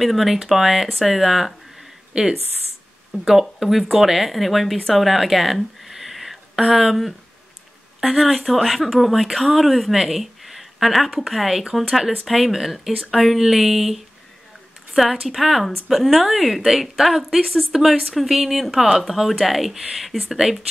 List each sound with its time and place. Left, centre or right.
0.0 s speech: centre
2.1 s speech: centre
3.1 s speech: centre